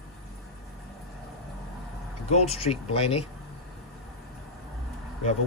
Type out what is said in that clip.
A gold streak blenny. We have a